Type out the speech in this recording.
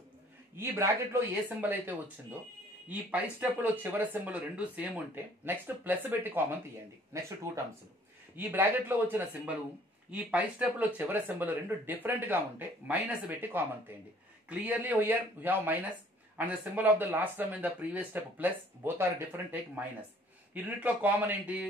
ఈ బ్రాకెట్లో ఏ సింబల్ అయితే వచ్చిందో ఈ పై స్టెప్లో చివరి సింబల్ రెండు సేమ్ ఉంటే నెక్స్ట్ ప్లస్ పెట్టి కామన్ తీయండి. Next two terms ఈ బ్రాకెట్లో వచ్చిన సింబల్ ఈ పై స్టెప్లో చివరి సింబల్ రెండు డిఫరెంట్గా ఉంటే మైనస్ పెట్టి కామన్ తీయండి. Clearly here we have minus and the symbol of the last term in the previous step plus, both are different, take minus. ఈ రెండిట్లో కామన్ ఏంటి?